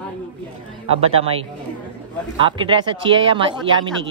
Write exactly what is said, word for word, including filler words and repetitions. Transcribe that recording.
अब बता माई, आपकी ड्रेस अच्छी है या यामिनी की?